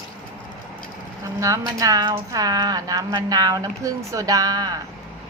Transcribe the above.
ทำน้ำมะนาวค่ะ น้ำมะนาวน้ำผึ้งโซดา